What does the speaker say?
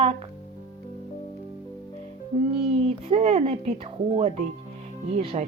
Ні, це не підходить. Їжачок.